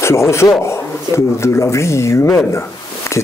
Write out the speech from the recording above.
Ce ressort de la vie humaine, qui